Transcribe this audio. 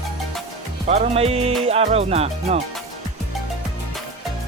Parang may araw na, no?